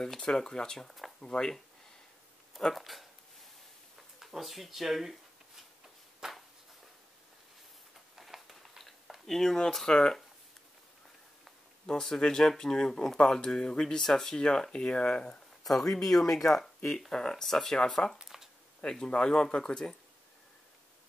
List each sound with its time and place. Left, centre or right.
0.0 s speech: centre
1.2 s speech: centre
2.6 s speech: centre
4.2 s speech: centre
6.2 s a sound: centre
8.2 s a sound: centre
9.3 s speech: centre
11.8 s speech: centre
15.6 s speech: centre
18.1 s a sound: centre
18.8 s speech: centre